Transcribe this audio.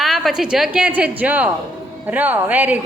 પછી જ ક્યાં છે? જ, ર. વેરી.